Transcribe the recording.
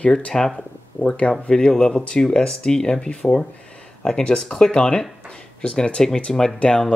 Here, tap workout video level 2 SD MP4. I can just click on it, which is going to take me to my download.